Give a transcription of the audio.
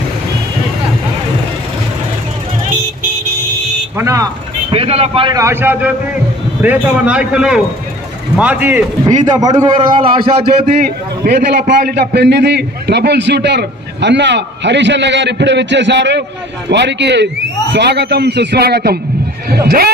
మన పేదల పాలిట ఆశాజ్యోతి, ప్రియతమ నాయకులు, మాజీ బీద బడుగు వర్గాల ఆశాజ్యోతి, పేదల పాలిట పెన్నిది, ట్రబుల్ షూటర్ అన్న హరీష్ అన్న గారు ఇప్పుడే విచ్చేశారు. వారికి స్వాగతం, సుస్వాగతం. జై.